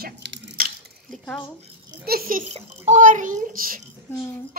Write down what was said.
दिखाओ। This is orange.